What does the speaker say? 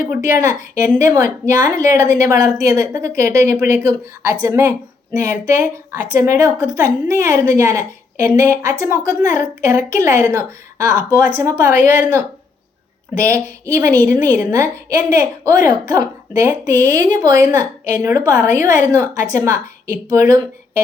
കുട്ടിയാണ് എന്റെ മോൻ, ഞാനല്ലേടാ നിന്നെ വളർത്തിയത്. ഇതൊക്കെ കേട്ട് കഴിഞ്ഞപ്പോഴേക്കും അച്ഛമ്മേ, നേരത്തെ അച്ഛമ്മയുടെ ഒക്കത്ത് തന്നെയായിരുന്നു ഞാൻ. എന്നെ അച്ഛമ്മ ഒക്കത്ത് ഇറക്കില്ലായിരുന്നു. അപ്പോൾ അച്ഛമ്മ പറയുമായിരുന്നു, ദേ ഇവൻ ഇരുന്ന് ഇരുന്ന് എന്റെ ഒരൊക്കം ദേ തേഞ്ഞു പോയെന്ന് എന്നോട് പറയുമായിരുന്നു അച്ഛമ്മ. ഇപ്പോഴും.